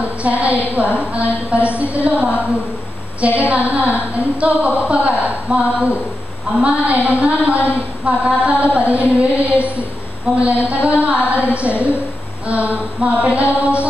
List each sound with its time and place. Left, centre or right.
0.2 s a woman's voice: right